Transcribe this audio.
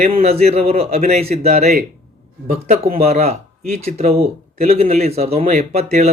ಪ್ರೇಮ್ ನಜೀರ್ ರವರು ಅಭಿನಯಿಸಿದ್ದಾರೆ. ಭಕ್ತ ಕುಂಬಾರ ಈ ಚಿತ್ರವು ತೆಲುಗಿನಲ್ಲಿ 1977.